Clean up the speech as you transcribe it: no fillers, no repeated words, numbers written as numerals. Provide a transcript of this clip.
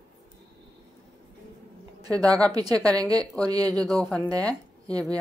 फिर धागा पीछे करेंगे और ये जो दो फंदे हैं ये भी।